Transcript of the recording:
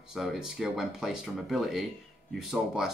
So its skill when placed from ability, you soul blast